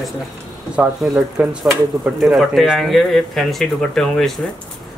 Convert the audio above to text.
साथ में लटकन वाले दुपट्टे आएंगे, ये फैंसी दुपट्टे होंगे इसमें।